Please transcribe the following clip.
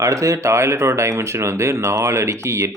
அடுத்து டாய்லெட்டோட டைமென்ஷன் வந்து 4 அடிக்கு 8.